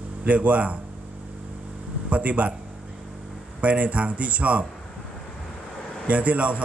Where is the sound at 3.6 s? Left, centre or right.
Right.